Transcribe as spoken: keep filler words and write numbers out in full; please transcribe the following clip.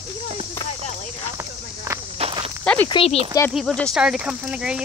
We can always decide that later. I'll see what my drawing is. That'd be creepy if dead people just started to come from the grave.